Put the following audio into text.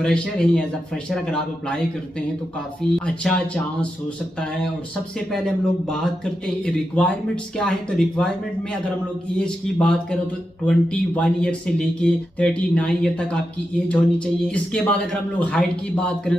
Fresher हैं, as a fresher अगर आप अप्लाई करते हैं तो काफ़ी अच्छा चांस हो सकता है। और सबसे पहले हम लोग बात करते हैं रिक्वायरमेंट्स क्या है। तो रिक्वायरमेंट में अगर हम लोग एज की बात करें तो 21 ईयर से लेके 39 ईयर तक आपकी एज होनी चाहिए। इसके बाद अगर हम लोग हाइट की बात करें।